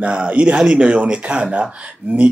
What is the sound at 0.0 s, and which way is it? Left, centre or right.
Speech, right.